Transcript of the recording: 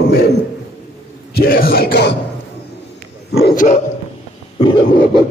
میم چې خلکه، مونږ څه مینه محبت.